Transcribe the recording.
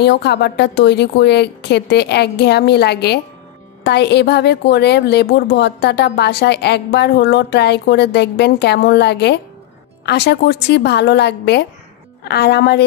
খাবারটা তৈরি করে খেতে একঘেয়েমি লাগে। তাই এভাবে করে লেবুর ভর্তাটা বাসায় একবার হলো ট্রাই করে দেখবেন কেমন লাগে। আশা করছি ভালো লাগবে। আর আমার